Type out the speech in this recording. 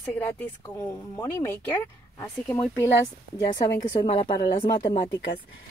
Gratis con Moneymaker, así que muy pilas, ya saben que soy mala para las matemáticas.